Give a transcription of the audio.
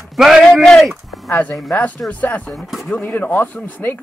Baby! As a master assassin, you'll need an awesome snake.